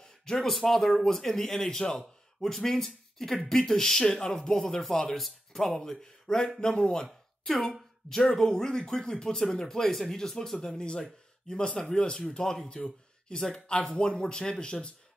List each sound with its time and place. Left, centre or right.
0.0 s a man's voice: centre
7.4 s speech: centre; by 12.3 s left
12.3 s speech: centre; by 14.0 s left
14.0 s speech: centre